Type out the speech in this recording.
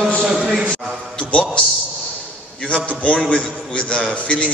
To box, you have to born with a feeling.